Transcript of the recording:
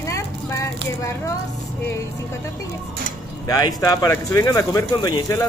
Va a llevar arroz y 5 tortillas. Ahí está, para que se vengan a comer con Doña Isela.